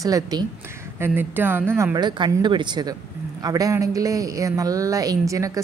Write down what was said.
ലെത്തി. എന്നിട്ടാണ് നമ്മൾ കണ്ടുപിടിച്ചത്. അവിടെയാണെങ്കിൽ നല്ല എൻജിനൊക്കെ.